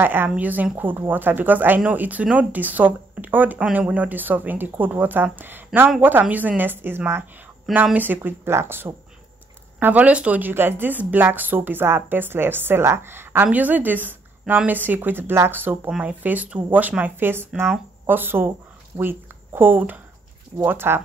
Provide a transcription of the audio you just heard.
I'm using cold water because I know it will not dissolve, all the honey will not dissolve in the cold water. Now what I'm using next is my Naomi Secret black soap. I've always told you guys this black soap is our best seller. I'm using this Naomi Secret black soap on my face to wash my face now, also with cold water.